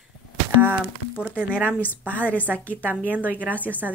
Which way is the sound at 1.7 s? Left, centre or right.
Left.